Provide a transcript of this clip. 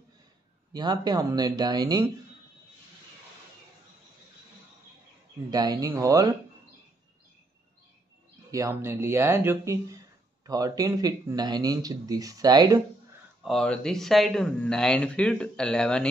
यहाँ पे हमने डाइनिंग हॉल ये हमने लिया है जो कि 13 feet 9 inch this side और this side 9 feet 11।